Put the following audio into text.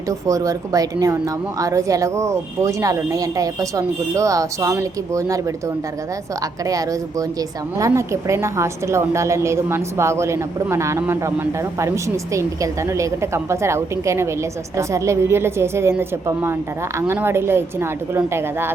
To 4 వరకు బయటనే ఉన్నాము. ఆ రోజు ఎలాగో భోజనాలు ఉన్నాయి, అంటే అయ్యప్ప స్వామి గుడిలో ఆ స్వాములకి భోజనాలు పెడుతూ ఉంటారు కదా, సో అక్కడే ఆ రోజు భోజనం చేసాము. అలా నాకు ఎప్పుడైనా హాస్టల్లో ఉండాలని లేదు, మనసు బాగోలేనప్పుడు మా నాన్నమ్మని రమ్మంటాను, పర్మిషన్ ఇస్తే ఇంటికి వెళ్తాను, లేకుంటే కంపల్సరీ అవుటింగ్ అయినా వెళ్ళేసి వస్తాను. సర్లే వీడియోలో చేసేది ఏందో చెప్పమ్మా అంటారా. అంగన్వాడీలో ఇచ్చిన అటుకులు ఉంటాయి కదా,